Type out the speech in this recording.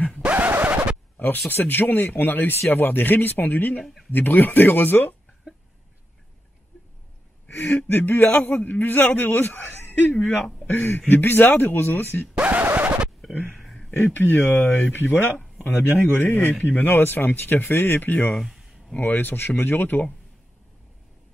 Alors sur cette journée, on a réussi à voir des rémices pendulines, des bruants des roseaux, des busards des roseaux, des busards des roseaux aussi. Et puis voilà, on a bien rigolé. Ouais. Et puis maintenant, on va se faire un petit café et puis on va aller sur le chemin du retour.